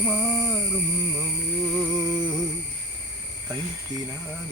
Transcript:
മാറുന്നു. തങ്കിനാ.